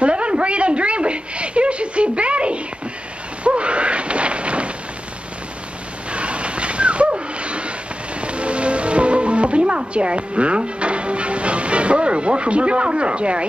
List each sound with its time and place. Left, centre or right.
0.0 s a sound: right
6.1 s dog: right
8.2 s music: right